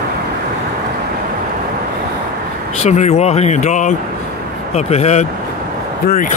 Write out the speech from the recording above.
Somebody walking a dog up ahead. Very